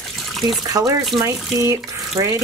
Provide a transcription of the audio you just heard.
These colors might be pretty.